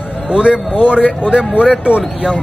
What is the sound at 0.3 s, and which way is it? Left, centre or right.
A man's voice, right.